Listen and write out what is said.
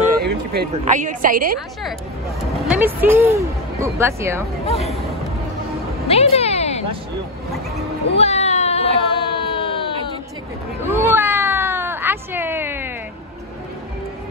Even if you paid for. Are you excited? Sure. Let me see. Ooh, bless you. Landon. Bless you. Whoa. I did take a Whoa, Asher.